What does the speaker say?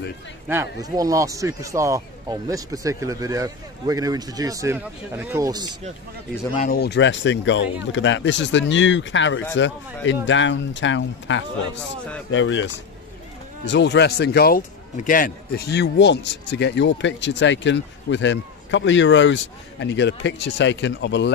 Now, there's one last superstar on this particular video. We're going to introduce him, and of course, he's a man all dressed in gold. Look at that. This is the new character in downtown Paphos. There he is. He's all dressed in gold. And again, if you want to get your picture taken with him, a couple of euros, and you get a picture taken of a